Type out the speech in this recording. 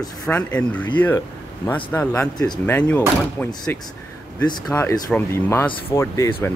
Front and rear Mazda Lantis manual 1.6. This car is from the Mazford days when